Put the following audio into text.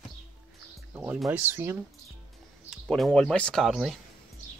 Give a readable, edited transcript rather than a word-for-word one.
É um óleo mais fino, porém um óleo mais caro, né?